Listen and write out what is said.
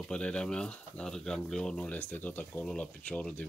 Părerea mea, dar ganglionul este tot acolo la piciorul din